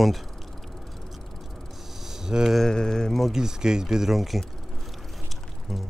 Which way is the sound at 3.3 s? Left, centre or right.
Centre.